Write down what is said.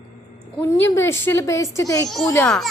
കുഞ്ഞ് ബ്രഷിൽ പേസ്റ്റ് തേക്കൂല.